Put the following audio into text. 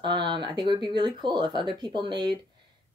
I think it would be really cool if other people made